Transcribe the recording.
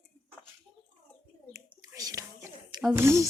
Hazır mısın?